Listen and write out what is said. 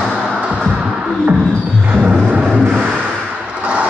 (no speech)